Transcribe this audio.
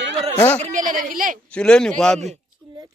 Eh? Shuleni uko wapi?